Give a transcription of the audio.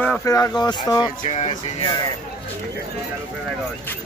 Ferragosto. Attenzione signore, che spunta lu Ferragosto.